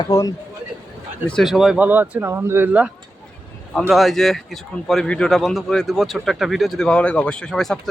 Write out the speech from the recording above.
এখন নিশ্চয়ই সবাই ভালো আছেন, আলহামদুলিল্লাহ। আমরা এই যে কিছুক্ষণ পরে ভিডিওটা বন্ধ করে দেবো। ছোট্ট একটা ভিডিও, যদি ভালো লাগে অবশ্যই সবাই সাবস্ক্রাইব।